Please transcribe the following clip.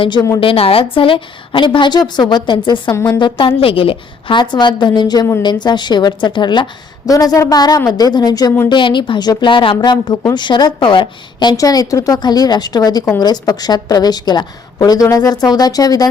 धनंजय मुंडे नाराज झाले आणि भाजपसोबत त्यांचे संबंध ताणले गेले. हाच वाद धनंजय मुंडेंचा शेवटचा ठरला. 2012मध्ये धनंजय मुंडे यांनी भाजपला रामराम ठोकून शरद पवार यांच्या नेतृत्वाखाली राष्ट्रवादी काँग्रेस पक्षात प्रवेश केला. पुढे 2014च्या विधान